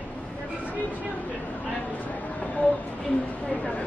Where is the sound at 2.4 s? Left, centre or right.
Left.